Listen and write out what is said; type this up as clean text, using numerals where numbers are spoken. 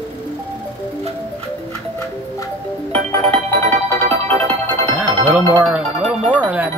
Yeah, a little more of that.